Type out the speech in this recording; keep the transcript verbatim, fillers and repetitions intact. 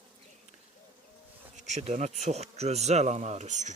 İki dənə çox gözəl anar üskücü.